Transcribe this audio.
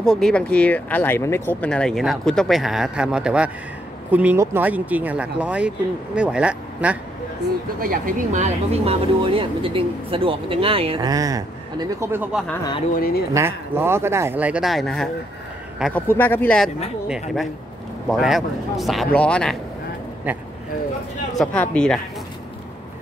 พวกนี้บางทีอะไหล่มันไม่ครบมันอะไรอย่างเงี้ยนะคุณต้องไปหาทำเอาแต่ว่า คุณมีงบน้อยจริงๆอ่ะหลักร้อยคุณไม่ไหวแล้วนะ คือก็อยากให้วิ่งมาแต่มาวิ่งมามาดูเนี่ยมันจะดึงสะดวกมันจะง่ายไง อันไหนไม่ครบไม่ครบก็หาดูอันนี้เนี่ย นะล้อก็ได้อะไรก็ได้นะฮะ ขอบคุณมากครับพี่แลนเนี่ยเห็นไหม บอกแล้ว3 ล้อนะ เนี่ย สภาพดีนะ